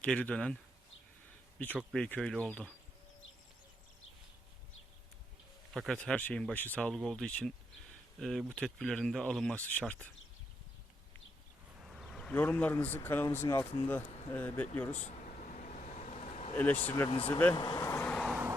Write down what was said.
Geri dönen birçok Beyköylü oldu. Fakat her şeyin başı sağlık olduğu için bu tedbirlerin de alınması şart. Yorumlarınızı kanalımızın altında bekliyoruz. Eleştirilerinizi ve